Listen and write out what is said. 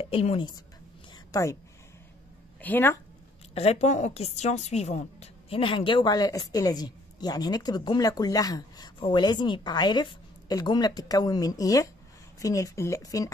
المناسب. طيب، هنا réponds aux questions suivantes. هنا هنجاوب على الأسئلة دي، يعني هنكتب الجملة كلها، فهو لازم يبقى عارف الجملة بتتكون من إيه، فين.